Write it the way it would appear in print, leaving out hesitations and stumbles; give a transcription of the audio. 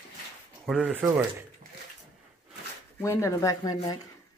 What did it feel like? Wind in the back of my neck.